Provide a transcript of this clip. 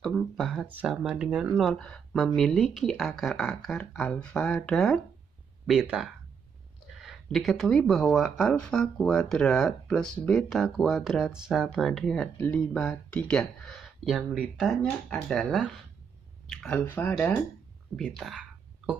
4 sama dengan 0 memiliki akar-akar alfa dan beta. Diketahui bahwa alfa kuadrat plus beta kuadrat sama dengan 53. Yang ditanya adalah alfa dan beta.